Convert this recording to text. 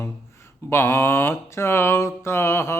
বাঁচাও।